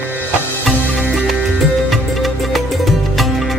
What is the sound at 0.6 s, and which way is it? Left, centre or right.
Music, centre.